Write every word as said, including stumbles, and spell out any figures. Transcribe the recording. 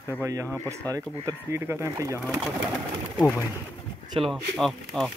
तो भाई यहाँ पर सारे कबूतर फीड कर रहे हैं। तो यहाँ पर ओ भाई चलो आओ आओ।